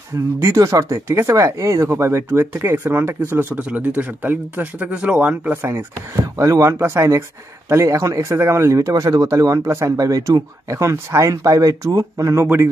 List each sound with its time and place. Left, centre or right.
0.6 s speech: right
2.2 s speech: right
5.7 s speech: right